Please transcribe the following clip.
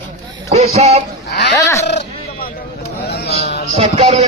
Coach साहब सत्कार।